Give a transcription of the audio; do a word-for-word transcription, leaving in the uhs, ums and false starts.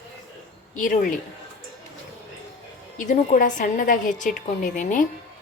ಈರುಳ್ಳಿ ಇದನ್ನು ಕೂಡ ಸಣ್ಣದಾಗಿ ಹೆಚ್ಚಿಟ್ಕೊಂಡಿದ್ದೀನಿ.